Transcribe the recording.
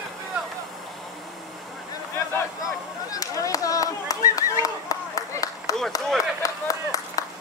There we go. Do it, do it.